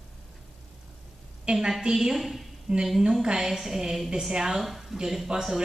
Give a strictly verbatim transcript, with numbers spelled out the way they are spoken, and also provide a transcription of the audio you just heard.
El martirio nunca es eh, deseado, yo les puedo asegurar.